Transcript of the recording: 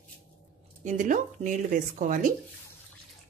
ఇందులో నీళ్లు వేసుకోవాలి.